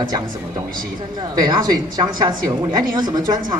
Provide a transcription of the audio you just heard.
讲什么东西。真的。对，然后所以当下次有人问你，哎，你有什么专长？